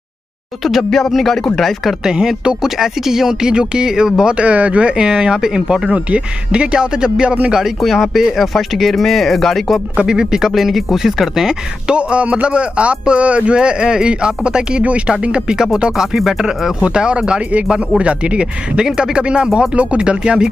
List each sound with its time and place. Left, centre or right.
0.8 s speech: centre
2.0 s speech: centre
7.8 s speech: centre
9.9 s speech: centre
11.9 s speech: centre